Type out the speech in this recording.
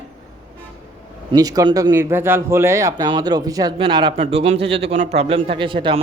নিষ্কণ্টক নির্ভেজাল হলে আপনি আমাদের অফিসে আসবেন। আর আপনার ডকুমেন্টসে যদি কোনো প্রবলেম থাকে সেটা।